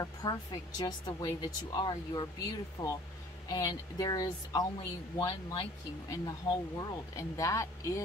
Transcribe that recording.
Perfect just the way that you are. You are beautiful, and there is only one like you in the whole world, and that